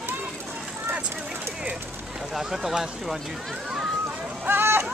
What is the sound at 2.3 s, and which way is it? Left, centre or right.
Speech, centre.